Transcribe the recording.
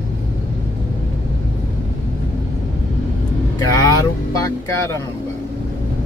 Caro pra caramba.